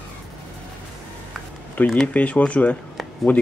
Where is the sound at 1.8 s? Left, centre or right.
Left.